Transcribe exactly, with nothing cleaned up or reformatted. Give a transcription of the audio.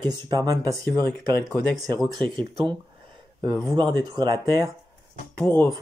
Superman parce qu'il veut récupérer le codex et recréer Krypton, euh, vouloir détruire la Terre pour euh,